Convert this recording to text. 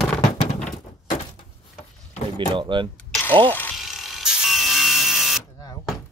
Maybe not then. Oh!